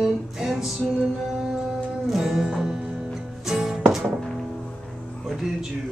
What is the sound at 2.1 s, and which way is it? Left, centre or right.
Music, centre.